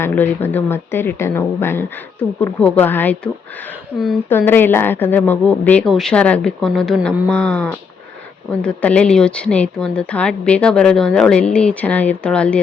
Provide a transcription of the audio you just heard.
ಬ್ಯಾಂಗ್ಳೂರಿಗೆ ಬಂದು ಮತ್ತೆ ರಿಟರ್ನ್ ನಾವು ತುಮ್ಕೂರ್ಗೆ ಹೋಗೋ ಆಯಿತು. ತೊಂದರೆ ಇಲ್ಲ, ಯಾಕಂದರೆ ಮಗು ಬೇಗ ಹುಷಾರಾಗಬೇಕು ಅನ್ನೋದು ನಮ್ಮ ಒಂದು ತಲೇಲಿ ಯೋಚನೆ ಇತ್ತು. ಒಂದು ಥಾಟ್ ಬೇಗ ಬರೋದು ಅಂದರೆ ಅವಳು ಎಲ್ಲಿ ಚೆನ್ನಾಗಿರ್ತಾಳೋ ಅಲ್ಲಿ.